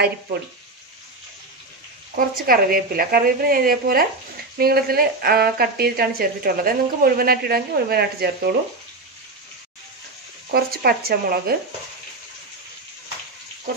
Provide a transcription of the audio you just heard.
അരിപ്പൊടി, കുറച്ച് കറിവേപ്പില. കറിവേപ്പില ഞാൻ ഇതേപോലെ നീളത്തിൽ കട്ട് ചെയ്തിട്ടാണ് ചേർത്തിട്ടുള്ളത്. നിങ്ങൾക്ക് മുഴുവനായിട്ട് ഇടാമെങ്കിൽ മുഴുവനായിട്ട് ചേർത്തോളൂ. കുറച്ച് പച്ചമുളക്, കുറച്ച്.